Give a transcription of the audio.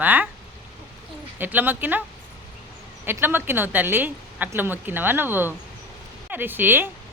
ఎట్లా మొక్కినావు? ఎట్లా మొక్కినావు తల్లి? అట్లా మొక్కినావా నువ్వు రిషి?